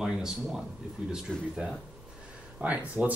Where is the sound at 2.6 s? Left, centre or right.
Right.